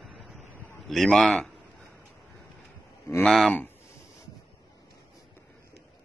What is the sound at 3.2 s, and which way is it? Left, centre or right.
Speech, centre.